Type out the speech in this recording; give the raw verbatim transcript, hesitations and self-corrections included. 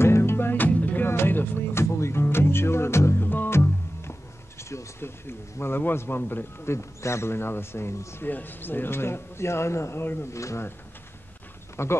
Have you ever made a, a fully children's record? Just your stuff, you know. Well, there was one, but it did dabble in other scenes. Yes. See what I mean? Yeah, I know. I remember. Yeah. Right. I got.